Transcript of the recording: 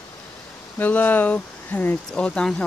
Below, and it's all downhill.